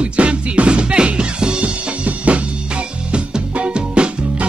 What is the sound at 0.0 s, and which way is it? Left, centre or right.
Music, right.